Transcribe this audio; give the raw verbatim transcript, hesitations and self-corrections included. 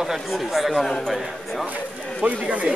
Cosa giusta e la cosa sbagliata, no? Politicamente.